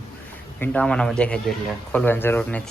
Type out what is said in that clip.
Window આમાં આમાં દેખાઈ ગયો એટલે ખોલવાની જરૂર નથી.